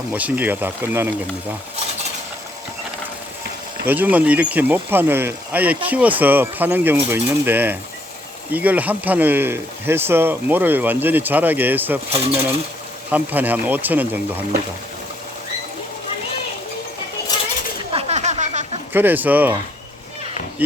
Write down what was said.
모신기가 다 끝나는 겁니다. 요즘은 이렇게 모판을 아예 키워서 파는 경우도 있는데 이걸 한 판을 해서 모를 완전히 자라게 해서 팔면은 한 판에 한 5,000원 정도 합니다. 그래서.